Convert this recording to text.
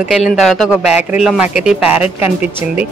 వెళ్ళిన తర్వాత ఒక బేకరీలో మాకైతే ఈ ప్యారెట్ కనిపించింది.